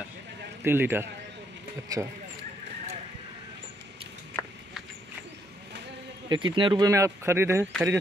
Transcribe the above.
3 litre. अच्छा, ये कितने रुपए में आप खरीदे?